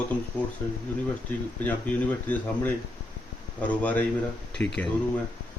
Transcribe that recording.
Gautam sports university, Punjabi university دے سامنے کاروبار ہے جی میرا۔ ٹھیک ہے جی۔ شو روم ہے۔